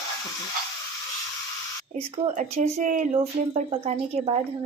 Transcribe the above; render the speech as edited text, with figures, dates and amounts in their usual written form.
इसको अच्छे से लो फ्लेम पर पकाने के बाद हम।